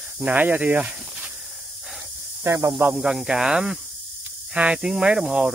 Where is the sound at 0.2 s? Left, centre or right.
Right.